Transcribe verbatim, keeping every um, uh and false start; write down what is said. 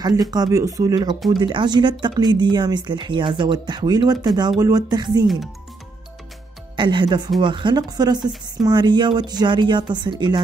المتعلقة بأصول العقود الآجلة التقليدية مثل الحيازة والتحويل والتداول والتخزين. الهدف هو خلق فرص استثمارية وتجارية تصل إلى.